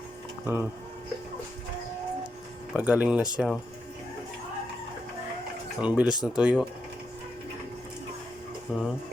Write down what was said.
Pagaling na siya. Ang bilis na tuyo.